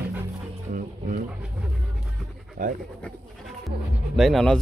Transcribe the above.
Đấy. Đấy là nó.